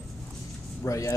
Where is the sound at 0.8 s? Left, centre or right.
Left.